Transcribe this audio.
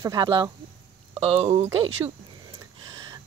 For Pablo. Okay, shoot.